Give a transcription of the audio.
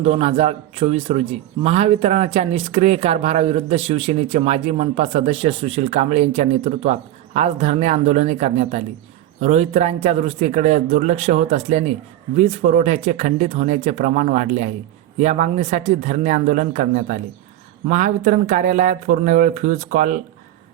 2024 रोजी महावितरणाच्या निष्क्रिय कारभाराविरुद्ध शिवसेनेचे माजी मनपा सदस्य सुशील कांबळे यांच्या नेतृत्वात आज धरणे आंदोलने करण्यात आली. रोहित्रांच्या दुरुस्तीकडे दुर्लक्ष होत असल्याने वीज पुरवठ्याचे खंडित होण्याचे प्रमाण वाढले आहे. या मागणीसाठी धरणे आंदोलन करण्यात आले. महावितरण कार्यालयात पूर्णवेळ फ्यूज कॉल.